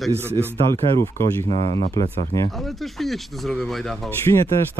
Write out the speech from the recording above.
Stalkerów kozich na plecach, nie? Ale to świnie ci tu zrobią, Idaho. Świnie też.